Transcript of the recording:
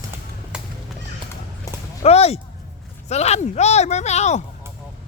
เฮ้ย สลันเฮ้ย ไม่เอา